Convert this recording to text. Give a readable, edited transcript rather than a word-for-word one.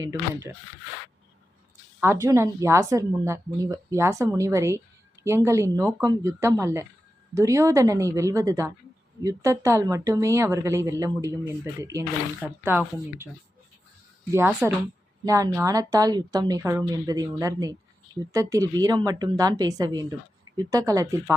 வேண்டும் என்றார். அர்ஜுனன் வியாசர் முன்னர் வியாச முனிவரே, எங்களின் நோக்கம் யுத்தம் அல்ல. துரியோதனனை வெல்வதுதான். யுத்தத்தால் மட்டுமே அவர்களை வெல்ல முடியும் என்பது எங்களின் கருத்தாகும் என்றார். வியாசரும், நான் ஞானத்தால் யுத்தம் நிகழும் என்பதை உணர்ந்தேன். யுத்தத்தில் வீரம் மட்டும்தான் பேச வேண்டும். யுத்த களத்தில்.